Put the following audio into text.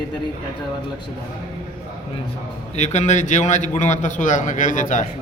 तरी त्याच्यावर लक्ष द्यावे. एकंदरीत जेवणाची गुणवत्ता सुधारणं गरजेचं आहे.